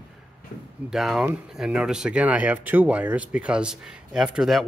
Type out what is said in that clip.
Down, and notice again I have two wires because after that